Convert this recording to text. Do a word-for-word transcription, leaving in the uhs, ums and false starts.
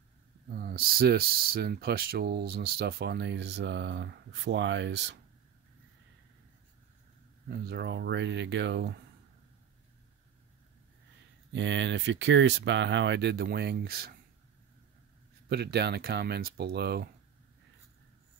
uh, cysts and pustules and stuff on these uh, flies. Those are all ready to go. And if you're curious about how I did the wings, put it down in the comments below.